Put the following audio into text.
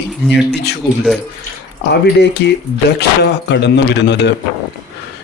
ഞെട്ടിച്ചുകൊണ്ട് അവിടേക്ക് ദക്ഷ കടന്നു വരുന്നത്.